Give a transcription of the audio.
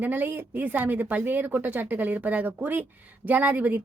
இந்த நிலையில் லீசா மீது பல்வேறு குற்றச்சாட்டுகள் இருப்பதாக கூறி ஜனாதிபதி.